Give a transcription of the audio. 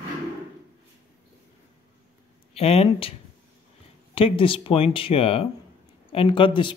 And take this point here and cut this